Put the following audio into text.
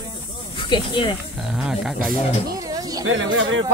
¿Qué quiere? Ajá, caca lleva.